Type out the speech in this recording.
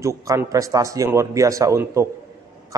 Menunjukkan prestasi yang luar biasa untuk.